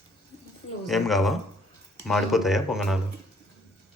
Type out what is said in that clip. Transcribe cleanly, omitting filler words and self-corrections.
ఏం కావా? మాడిపోతాయా పొంగనాలు?